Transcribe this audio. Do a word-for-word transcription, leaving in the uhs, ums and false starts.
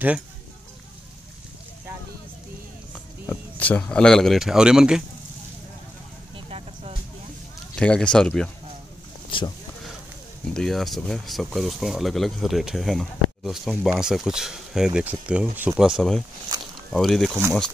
है। चालीस, तीस, बीस। अच्छा, अलग अलग रेट है। और ये मन के ठेका का सौ रुपया। ठेका के सौ रुपया। अच्छा, दिया सब है, सबका दोस्तों अलग अलग रेट है, है ना। दोस्तों बांस का कुछ है, देख सकते हो, सुपा सब है। और ये देखो मस्त।